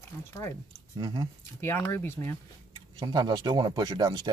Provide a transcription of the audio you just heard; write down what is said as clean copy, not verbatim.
That's right. Mm-hmm. Beyond Ruby's, man. Sometimes I still want to push her down the steps.